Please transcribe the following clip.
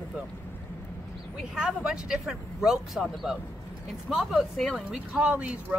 The boom. We have a bunch of different ropes on the boat. In small boat sailing, we call these ropes.